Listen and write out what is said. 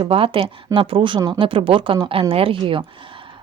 Відчувати напружену, неприборкану енергію.